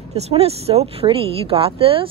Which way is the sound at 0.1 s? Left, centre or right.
Right.